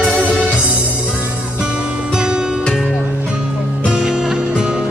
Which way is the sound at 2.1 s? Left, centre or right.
Centre.